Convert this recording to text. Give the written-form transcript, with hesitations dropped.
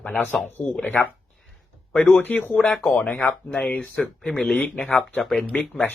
มาแล้ว 2 คู่นะครับ ไปดูที่คู่แรกก่อนนะครับ ในศึกพรีเมียร์ลีกนะครับ จะเป็นบิ๊กแมตช์